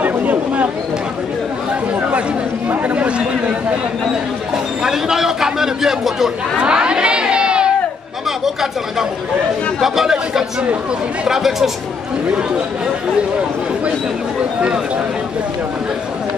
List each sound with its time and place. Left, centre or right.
0.0 s a sound: right
2.0 s chatter: right
2.7 s chatter: right
4.8 s a sound: centre
6.6 s crowd: right
9.8 s chatter: centre
11.2 s speech: centre